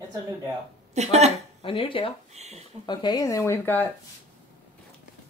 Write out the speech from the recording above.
It's a Newdale. Okay, a Newdale. Okay, and then we've got